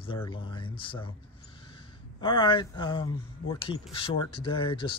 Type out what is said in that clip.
Their lines. So, all right, we'll keep it short today. Just